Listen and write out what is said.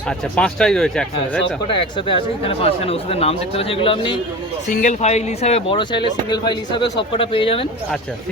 আচ্ছা, পাঁচটাই রয়েছে একসাথে, তাই তো? সবকটা একসাথে আছে। এখানে পাঁচখানা ওষুধের নাম দেখতে পাচ্ছেন। এগুলো আপনি সিঙ্গেল ফাইল হিসাবে, বড় চাইলে সিঙ্গেল ফাইল হিসাবে সবকটা পেয়ে যাবেন। আচ্ছা।